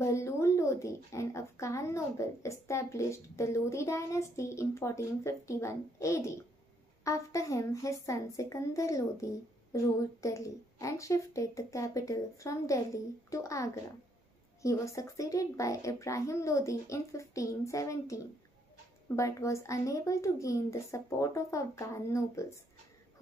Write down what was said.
Bahlul Lodi, an Afghan noble, established the Lodi dynasty in 1451 AD. After him, his son Sikandar Lodi ruled Delhi and shifted the capital from Delhi to Agra. He was succeeded by Ibrahim Lodi in 1517, but was unable to gain the support of Afghan nobles,